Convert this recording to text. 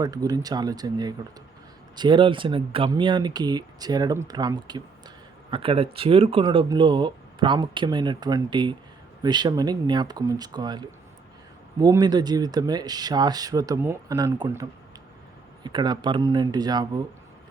వాటి గురించి ఆలోచన చేయకూడదు. చేరాల్సిన గమ్యానికి చేరడం ప్రాముఖ్యం. అక్కడ చేరుకొనడంలో ప్రాముఖ్యమైనటువంటి విషయమని జ్ఞాపకం ఉంచుకోవాలి. భూమి మీద జీవితమే శాశ్వతము అని అనుకుంటాం. ఇక్కడ పర్మనెంట్ జాబు.